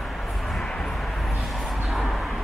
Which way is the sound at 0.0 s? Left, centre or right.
Centre.